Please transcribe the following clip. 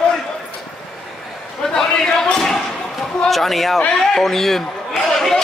Johnny out, Pony in.